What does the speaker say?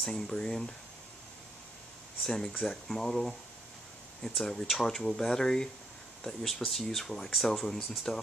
Same brand, same exact model. It's a rechargeable battery that you're supposed to use for like cell phones and stuff.